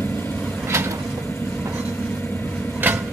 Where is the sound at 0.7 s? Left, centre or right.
Right.